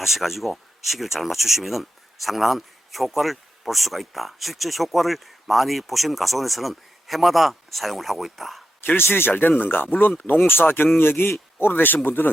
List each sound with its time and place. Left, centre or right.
0.0 s speech: centre
9.0 s speech: left